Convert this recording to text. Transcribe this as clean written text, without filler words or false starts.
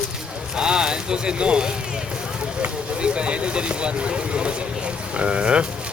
아, entonces no. 그러니까 애들 데리고 가는 건 좀 데리고. 예.